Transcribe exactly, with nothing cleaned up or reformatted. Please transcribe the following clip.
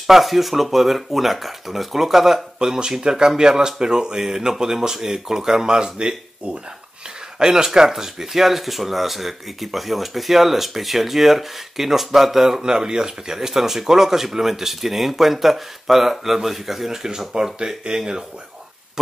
Espacio solo puede haber una carta. Una vez colocada podemos intercambiarlas, pero eh, no podemos eh, colocar más de una. Hay unas cartas especiales que son la eh, equipación especial, la Special Gear, que nos va a dar una habilidad especial. Esta no se coloca, simplemente se tiene en cuenta para las modificaciones que nos aporte en el juego.